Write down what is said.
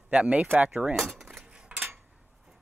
That may factor in.